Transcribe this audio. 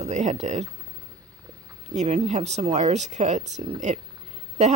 They had to even have some wires cut, and the